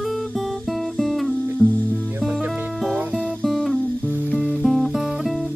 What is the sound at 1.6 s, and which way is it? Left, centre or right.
Music, centre.